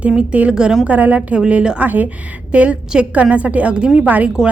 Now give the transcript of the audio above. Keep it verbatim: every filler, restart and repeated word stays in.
इथे मी तेल गरम करायला ठेवलेलं आहे. तेल चेक करण्यासाठी अगदी मी बारीक गोळा.